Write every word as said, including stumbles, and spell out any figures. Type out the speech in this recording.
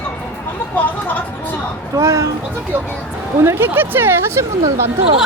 밥 먹고 와서 다 같이 놉시다. 좋아요. 어차피 여기 오늘 캐캐체 하신 분들 많더라고요.